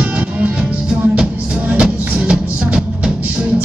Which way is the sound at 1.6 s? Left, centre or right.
Right.